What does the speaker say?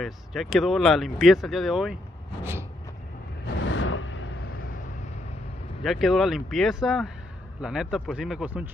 Pues ya quedó la limpieza el día de hoy. Ya quedó la limpieza. La neta, pues sí me costó un